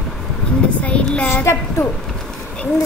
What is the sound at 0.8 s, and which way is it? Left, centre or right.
Child singing, centre.